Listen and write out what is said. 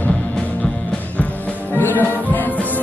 You don't have to.